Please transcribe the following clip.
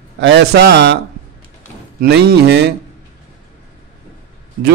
ऐसा नहीं है जो।